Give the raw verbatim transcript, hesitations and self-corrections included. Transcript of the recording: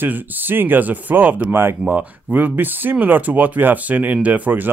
Seeing as a flow of the magma will be similar to what we have seen in the, for example,